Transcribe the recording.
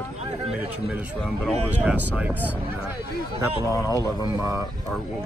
Made a tremendous run, but all those guys, Sykes and Papillon, all of them are